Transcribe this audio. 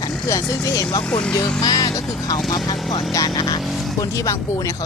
สันเขื่อนซึ่งจะเห็นว่าคนเยอะมากก็คือเขามาพักผ่อนกันนะคะ คนที่บางปูเนี่ยเขา